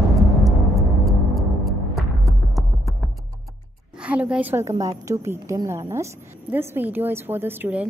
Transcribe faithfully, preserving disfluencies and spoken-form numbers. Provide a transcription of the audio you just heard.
Hello guys, welcome back to Peak Time Learners. This video is for the students.